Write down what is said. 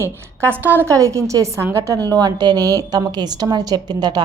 కష్టాలు కలిగించే సంఘటనలు అంటేనే తమకు ఇష్టమని చెప్పిందట.